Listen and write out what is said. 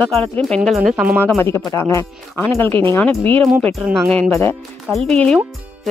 காலத்துலேயும் பெண்கள் வந்து சமமாக மதிக்கப்பட்டாங்க, ஆண்களுக்கு இணையான வீரமும் பெற்றிருந்தாங்க என்பதை கல்வியிலையும்.